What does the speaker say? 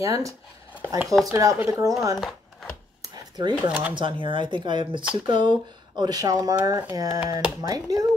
And I closed it out with a Guerlain. I have three Guerlains on here. I think I have Mitsouko, Eau de Shalimar, and my new